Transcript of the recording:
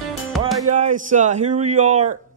All right, guys, here we are.